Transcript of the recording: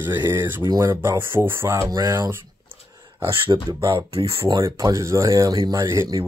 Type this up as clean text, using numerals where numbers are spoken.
Of his. We went about 4 or 5 rounds. I slipped about 300-400 punches on him. He might have hit me.